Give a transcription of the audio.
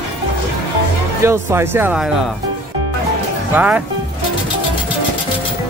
又甩下来了，来。